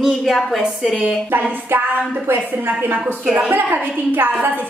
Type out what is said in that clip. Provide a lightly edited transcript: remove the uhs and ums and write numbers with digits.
Nivea, può essere dal discount, può essere una crema costosa, quella che avete in casa, se